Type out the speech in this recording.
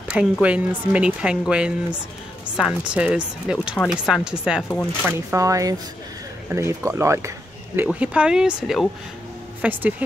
Penguins, mini penguins, Santas, little tiny Santas there for 125. And then you've got like little hippos, little festive.